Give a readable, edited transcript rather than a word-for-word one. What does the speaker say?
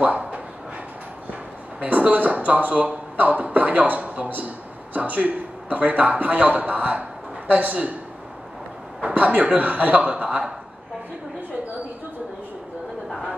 怪，每次都是想抓说到底他要什么东西，想去回答他要的答案，但是他没有任何他要的答案。老师，可是选择题就只能选择那个答案。